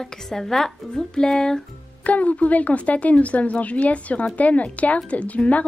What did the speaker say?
Que ça va vous plaire. Comme vous pouvez le constater, nous sommes en juillet sur un thème carte du.